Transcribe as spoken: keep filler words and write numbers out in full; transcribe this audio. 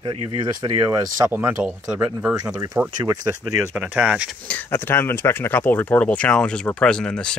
That you view this video as supplemental to the written version of the report to which this video has been attached. At the time of inspection, a couple of reportable challenges were present in this.